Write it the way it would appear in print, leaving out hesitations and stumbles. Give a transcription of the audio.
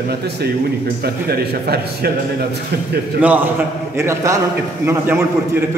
Ma te sei unico, in partita riesci a fare sia l'allenatore che il giocatore. No, in realtà non abbiamo il portiere.